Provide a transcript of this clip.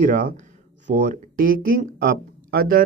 For taking up other.